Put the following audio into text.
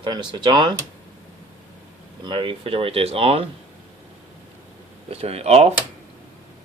Turn the switch on. My refrigerator is on. Let's turn it off.